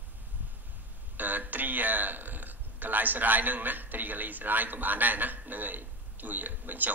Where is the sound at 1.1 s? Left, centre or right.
Right.